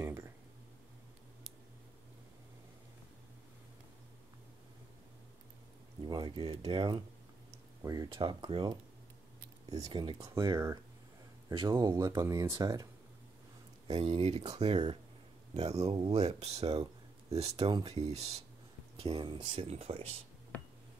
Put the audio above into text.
Chamber. You want to get it down where your top grill is going to clear. There's a little lip on the inside, and you need to clear that little lip so this stone piece can sit in place.